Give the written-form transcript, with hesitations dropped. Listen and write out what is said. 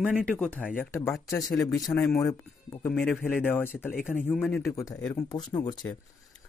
Humanity কোথায়? যে একটা বাচ্চা ছেলে বিছানায় মরে ওকে মেরে ফেলে দেওয়া হয়েছে, তাহলে এখানে হিউম্যানিটি কোথায়? এরকম প্রশ্ন করছে।